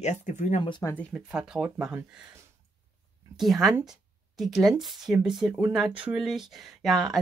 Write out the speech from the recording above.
Erst gewöhnen, da muss man sich mit vertraut machen. Die Hand, die glänzt hier ein bisschen unnatürlich. Ja,